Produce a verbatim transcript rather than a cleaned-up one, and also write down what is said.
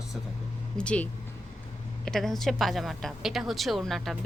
আসতে থাকে। জি, এটা হচ্ছে পাজামাটা, এটা হচ্ছে ওড়নাটা।